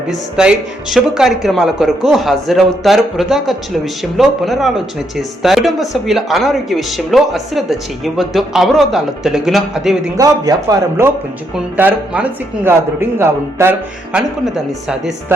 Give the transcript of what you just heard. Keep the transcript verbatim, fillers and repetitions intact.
లభిస్తాయి. శుభ కార్యక్రమాల కొరకు హాజరవుతారు. వృధా ఖర్చుల విషయంలో పునరాలోచన చేస్తారు. కుటుంబ సభ్యుల అనారోగ్య విషయంలో అశ్రద్ధ చేయవద్దు. అవరోధాలు తొలగున. అదేవిధంగా వ్యాపారంలో పుంజుకుంటారు. మానసికంగా దృఢంగా ఉంటారు. అనుకున్న దాన్ని సాధిస్తారు.